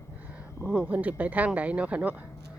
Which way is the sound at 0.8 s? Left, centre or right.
Right.